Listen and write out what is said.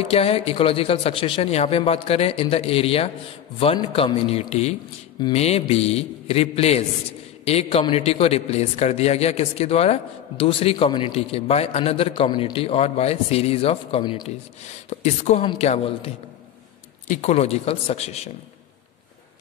क्या है ecological succession? यहाँ पे हम बात कर रहे हैं in the area one community may be replaced, एक कम्युनिटी को रिप्लेस कर दिया गया किसके द्वारा? दूसरी कम्युनिटी के, by another community और bye series of communities. तो इसको हम क्या बोलते हैं? Ecological succession.